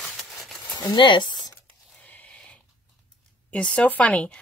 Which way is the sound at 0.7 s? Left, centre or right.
Left.